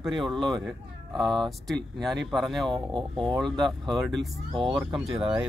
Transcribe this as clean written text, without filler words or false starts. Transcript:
താല്പര്യമുള്ളവർ സ്റ്റിൽ ഞാനീ പറഞ്ഞ all the hurdles overcome ചെയ്ത്, അതായത്.